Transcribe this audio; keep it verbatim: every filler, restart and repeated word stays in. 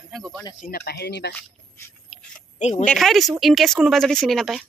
দেখাই দিছোঁ, in case কোনোবা যদি চিনি নাপায়।